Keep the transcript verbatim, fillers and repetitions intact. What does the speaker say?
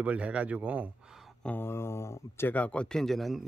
을 해가지고 어 제가 꽃핀 지는.